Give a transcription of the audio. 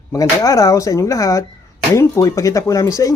Magandang araw sa inyong lahat. Ngayon po, ipakita po namin sa inyo.